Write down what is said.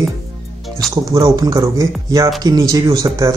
इसको पूरा ओपन करोगे या आपके नीचे भी हो सकता है।